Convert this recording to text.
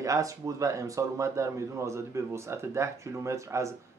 عصر بود و امسال اومد در میدون آزادی به وسعت 10 کیلومتر از.